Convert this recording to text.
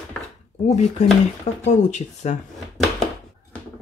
кубиками, как получится.